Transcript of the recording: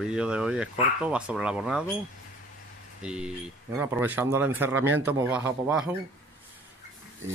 El vídeo de hoy es corto, va sobre el abonado. Y bueno, aprovechando el encerramiento hemos bajado por abajo.